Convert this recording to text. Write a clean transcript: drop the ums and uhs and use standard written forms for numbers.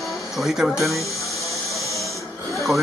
So he coming to me.